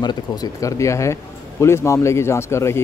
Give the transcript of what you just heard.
मृत घोषित कर दिया है। पुलिस मामले की जांच कर रही।